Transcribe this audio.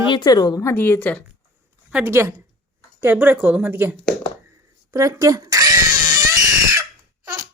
Yeter oğlum, hadi yeter. Hadi gel. Gel bırak oğlum, hadi gel. Bırak gel.